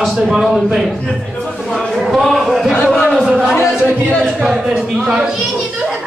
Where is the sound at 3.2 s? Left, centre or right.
Centre.